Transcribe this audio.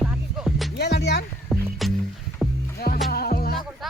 নিয়ে লাঠিয়ান।